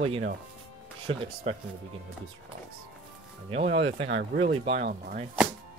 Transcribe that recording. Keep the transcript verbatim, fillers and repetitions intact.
You know, shouldn't expect me to be getting a booster box. And the only other thing I really buy online.